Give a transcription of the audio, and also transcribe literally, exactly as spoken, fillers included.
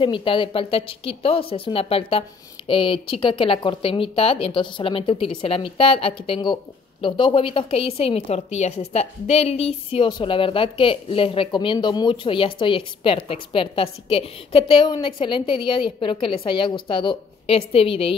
Mitad de palta chiquito, o sea, es una palta eh, chica que la corté en mitad y entonces solamente utilicé la mitad. Aquí tengo los dos huevitos que hice y mis tortillas. Está delicioso, la verdad que les recomiendo mucho, ya estoy experta, experta. Así que que tengan un excelente día y espero que les haya gustado este video.